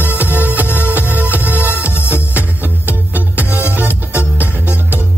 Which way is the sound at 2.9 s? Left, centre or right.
Right.